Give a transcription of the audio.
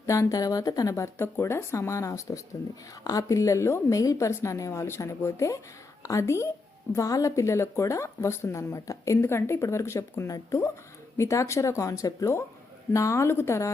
దాని తర్వాత తన భర్తకు కూడా సమాన ఆస్తి వస్తుంది. ఆ పిల్లల్లో మెయిల్ పర్సన్ అనే వాళ్ళు చనిపోతే అది వాళ్ళ పిల్లలకు కూడా వస్తుందన్నమాట. ఎందుకంటే ఇప్పటివరకు చెప్పుకున్నట్టు మితాక్షర కాన్సెప్ట్లో 4 తరాల.